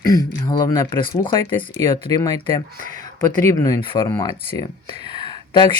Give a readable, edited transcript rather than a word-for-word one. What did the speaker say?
Головне, прислухайтесь і отримайте потрібну інформацію. Так.